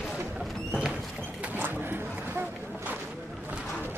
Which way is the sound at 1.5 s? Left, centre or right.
Right.